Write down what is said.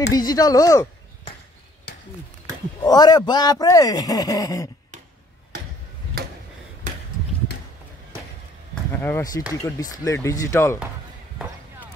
Digital हो। अरे बापरे, अब सिटीको डिस्प्ले डिजिटल।